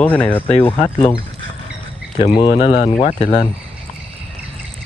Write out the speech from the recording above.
Cái này là tiêu hết luôn. Trời mưa nó lên quá trời lên.